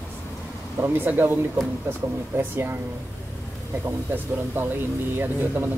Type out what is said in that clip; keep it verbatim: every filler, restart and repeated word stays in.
Terus bisa gabung di komunitas-komunitas yang kayak komunitas Gorontalo Indie, ada juga teman-teman.